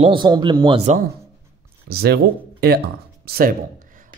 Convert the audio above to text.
L'ensemble moins 1, 0 et 1. C'est bon.